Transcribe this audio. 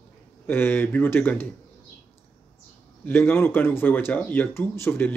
Bibliothèque gante. Lenki an ga no kani ku fay waca, il y a tout sauf des